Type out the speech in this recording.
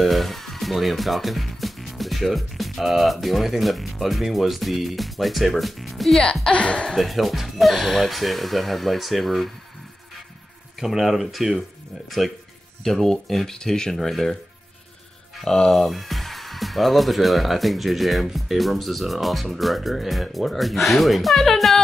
The Millennium Falcon they showed. The only thing that bugged me was the lightsaber. Yeah. The hilt that was a lightsaber that had lightsaber coming out of it too. It's like double amputation right there. But I love the trailer. I think J.J. Abrams is an awesome director. And what are you doing? I don't know.